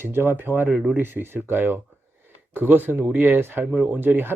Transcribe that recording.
진정한 평화를 누릴 수 있을까요? 그것은 우리의 삶을 온전히